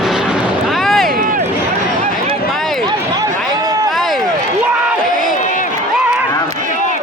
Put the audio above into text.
ไป ไปลูกไป ไปลูกไป ไปอีก ครับ